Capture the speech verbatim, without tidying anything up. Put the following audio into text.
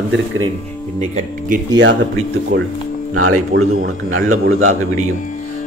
வந்திருக்கிறேன். என்னை கட் கெட்டியாக பிடித்துக்கொள். நாளை பொழுது உனக்கு நல்ல பொழுதாக விடியும்.